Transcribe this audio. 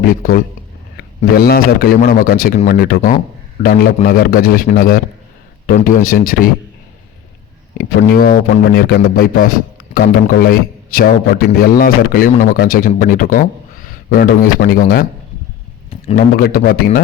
Public school, இந்த எல்லா சர்க்கிளையுமே நம்ம கன்ஸ்ட்ரக்ஷன் பண்ணிகிட்ருக்கோம். Dunlop Nagar, Gajalakshmi Nagar, 21 century, இப்போ நியூவாக ஓப்பன் பண்ணியிருக்க இந்த பைபாஸ், கந்தன் கொள்ளை, சேவப்பாட்டு, இந்த எல்லா சர்க்கிளையும் நம்ம கன்ஸ்ட்ரக்ஷன் பண்ணிகிட்ருக்கோம். வேண்டவங்க யூஸ் பண்ணிக்கோங்க. நம்ம கிட்ட பார்த்தீங்கன்னா.